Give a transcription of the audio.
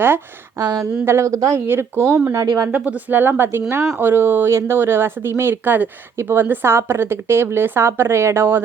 இந்த அளவுக்கு தான் இருக்கும். முன்னாடி வந்த புதுசுலலாம் பார்த்திங்கன்னா எந்த ஒரு வசதியுமே இருக்காது. இப்போ வந்து சாப்பிட்றதுக்கு டேபிள், சாப்பிட்ற இடம்.